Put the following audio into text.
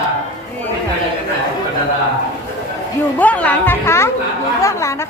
นี่ค่ะ อยู่เบื้องหลังนะคะ อยู่เบื้องหลังนะ